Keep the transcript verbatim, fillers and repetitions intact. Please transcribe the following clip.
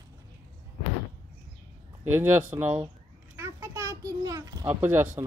ఏం చేస్తున్నావు? అప్ప చేస్తున్నావు.